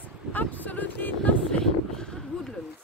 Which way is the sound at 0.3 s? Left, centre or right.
Left.